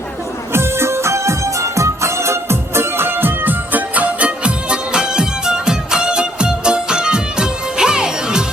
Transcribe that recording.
(no speech)